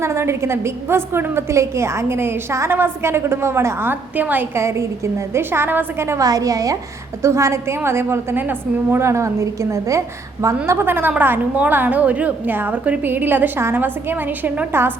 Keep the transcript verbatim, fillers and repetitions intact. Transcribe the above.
നടന്നുകൊണ്ടിരിക്കുന്ന big boss കുടുംബത്തിലേക്ക് അങ്ങനെ ഷാനവാസ് ഖാന്റെ കുടുംബമാണ് ആദ്യമായി കയറിയിരിക്കുന്നത്. ഷാനവാസ് ഖാന്റെ ഭാര്യയായ തുഹാനത്തെയും അതേപോലെ തന്നെ നസ്മി മോളുമാണ് വന്നിരിക്കുന്നത്. വന്നപ്പോൾ തന്നെ നമ്മുടെ അനുമോളാണ് ഒരു അവർക്കൊരു പേടിയില്ലാതെ ഷാനവാസക്കയും മനീഷനും ടാസ്ക്.